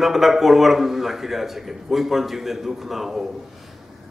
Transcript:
બધા કોળવળ નાખી રહ્યા છે કે કોઈ પણ જીવને દુઃખ ના હો.